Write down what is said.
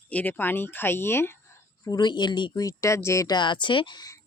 এর পানি খাইয়ে পুরো এর লিকুইডটা যেটা আছে।